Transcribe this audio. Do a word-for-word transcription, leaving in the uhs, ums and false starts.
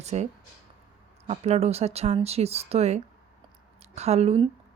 आपला डोसा छान शिजतोय खालून.